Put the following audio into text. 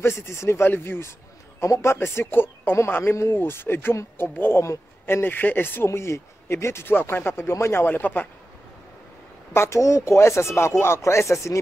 Universities ne Valley Views, ɔmo ba bɛsi kɔ ɔmo maame mu wɔ edwom kɔboa wɔn. Ɛnɛ hwɛ, esi wɔn yie, ebi etutu akwan papa bi, ɔmo anya awale papa. But wo kɔ SS baako akora SS ni.